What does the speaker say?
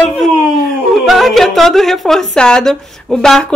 O barco é todo reforçado. O barco